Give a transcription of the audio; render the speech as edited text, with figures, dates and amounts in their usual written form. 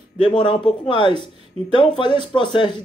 demorar um pouco mais. Então, fazer esse processo de